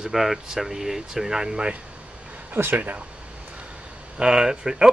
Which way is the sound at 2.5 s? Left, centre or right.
Right.